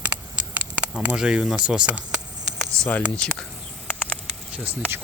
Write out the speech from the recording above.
А може, і у насоса сальничок чесничку.